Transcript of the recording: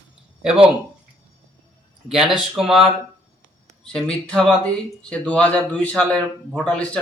এবং জ্ঞানেশ কুমার সে মিথ্যাবাদী, সে 2002 সালের ভোটার লিস্টে।